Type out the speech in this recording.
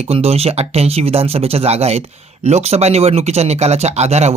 एकूण 288 विधानसभेच्या जागा आहेत. लोकसभा निवडणुकीच्या निकालाच्या आधारावर.